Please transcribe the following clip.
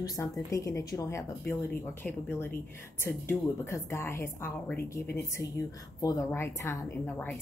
Something thinking that you don't have the ability or capability to do it, because God has already given it to you for the right time in the right